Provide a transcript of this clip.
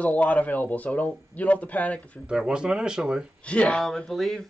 A lot available, so you don't have to panic if you're. There wasn't initially. Yeah. I believe.